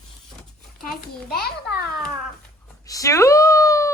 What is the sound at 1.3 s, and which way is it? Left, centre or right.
Speech, left.